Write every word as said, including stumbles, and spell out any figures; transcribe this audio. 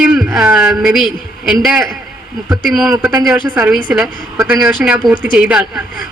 May be എന്റെ മുപ്പത്തി മൂന്ന് മുപ്പത്തഞ്ച് വർഷം സർവീസിൽ മുപ്പത്തഞ്ച് വർഷം ഞാൻ പൂർത്തി ചെയ്താൽ.